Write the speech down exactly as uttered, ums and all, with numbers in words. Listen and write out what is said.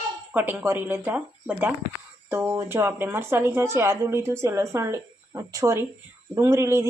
Cutting કરી લીધા બધા. તો જો આપણે મરચાં લીધા છે, આદું લીધું છે, લસણ, છોરી, ડુંગળી લીધી.